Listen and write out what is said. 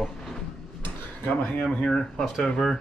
Got my ham here left over.